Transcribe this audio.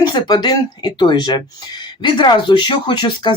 Принцип один і той же. Відразу, що хочу сказати.